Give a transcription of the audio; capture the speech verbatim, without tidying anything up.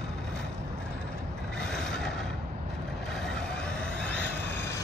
(no speech)